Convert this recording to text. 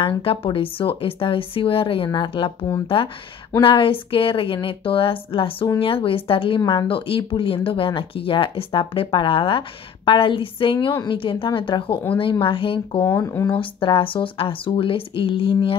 Blanca, por eso esta vez sí voy a rellenar la punta. Una vez que rellené todas las uñas, voy a estar limando y puliendo. Vean, aquí ya está preparada. Para el diseño, mi clienta me trajo una imagen con unos trazos azules y líneas.